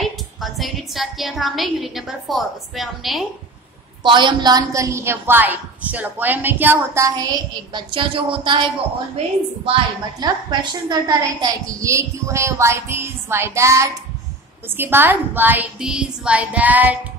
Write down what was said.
कौन सा unit start किया था हमने? Unit number 4। उसमें हमने पोयम लर्न कर ली है वाई। चलो पोयम में क्या होता है, एक बच्चा जो होता है वो ऑलवेज why मतलब क्वेश्चन करता रहता है कि ये क्यों है, why this, why that, उसके बाद why this, why that.